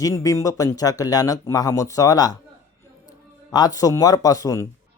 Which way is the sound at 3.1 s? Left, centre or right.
Centre.